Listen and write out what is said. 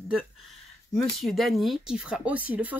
De Monsieur Dany qui fera aussi le